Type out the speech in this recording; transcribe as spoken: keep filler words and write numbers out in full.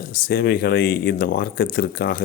சேவைகளை இந்த மார்க்கத்திற்காக.